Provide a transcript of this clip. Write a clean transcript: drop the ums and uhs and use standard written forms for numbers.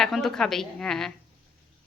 এখন তো খাবেই। হ্যাঁ।